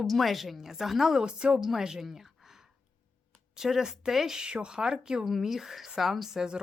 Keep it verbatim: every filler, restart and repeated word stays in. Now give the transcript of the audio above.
Обмеження. Загнали ось це обмеження. Через те, що Харків міг сам все зробити.